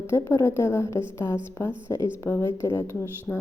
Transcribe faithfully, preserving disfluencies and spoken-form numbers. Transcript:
Ти породила Христа, Спаса і Збавителя душ наших.